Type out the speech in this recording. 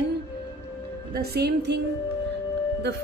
The same thing, the